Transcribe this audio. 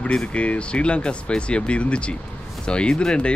எப்படி இருக்குது, ஸ்ரீலங்கா ஸ்பைசி எப்படி இருந்துச்சு, ஸோ இது ரெண்டையும்.